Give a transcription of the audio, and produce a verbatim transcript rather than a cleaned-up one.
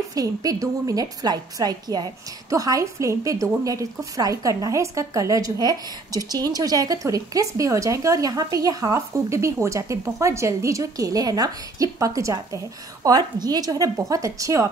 Flame पे दो minute fry fry किया है। तो हाई फ्लेम पे दो मिनट इसको फ्राई करना है। इसका कलर जो है जो चेंज हो जाएगा, थोड़े क्रिस्प भी हो जाएंगे और यहाँ पे ये हाफ कुक्ड भी हो जाते हैं। बहुत जल्दी जो केले हैं ना ये पक जाते हैं और ये जो है ना बहुत अच्छे।